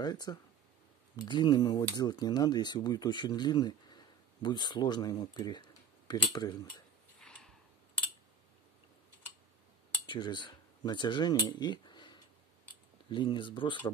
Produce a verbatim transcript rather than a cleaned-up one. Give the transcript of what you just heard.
Длинным его делать не надо, если будет очень длинный, будет сложно ему пере, перепрыгнуть. Через натяжение и линия сброс.